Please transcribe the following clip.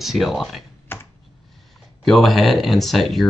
CLI. Go ahead and set your